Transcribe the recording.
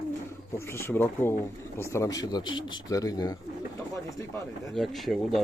To w przyszłym roku postaram się dać 4, nie? Dokładnie z tej pary, nie? Jak się uda.